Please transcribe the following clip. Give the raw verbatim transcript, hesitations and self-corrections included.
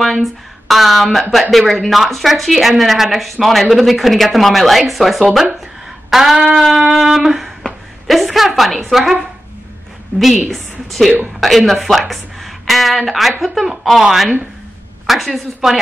Ones, um, but they were not stretchy, and then I had an extra small and I literally couldn't get them on my legs, so I sold them. Um, this is kind of funny. So I have these two in the flex, and I put them on. Actually, this was funny.